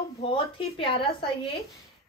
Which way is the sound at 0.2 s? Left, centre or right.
Left.